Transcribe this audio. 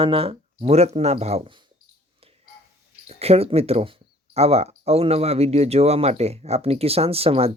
મુહૂર્તના ભાવ. ખેડૂત મિત્રો, આવા અવનવા વિડીયો જોવા માટે આપની કિસાન સમાજ.